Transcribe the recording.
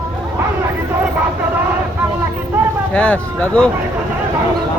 শেষ দাদু।